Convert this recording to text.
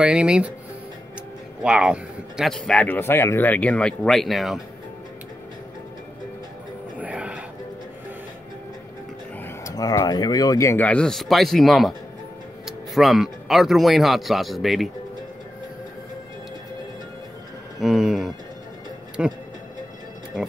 By any means. Wow, that's fabulous. I gotta do that again, like right now. All right, here we go again, guys. This is Spicy Mama from Arthur Wayne Hot Sauces, baby. Mmm.